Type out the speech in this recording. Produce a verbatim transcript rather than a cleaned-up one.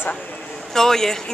Oh yeah.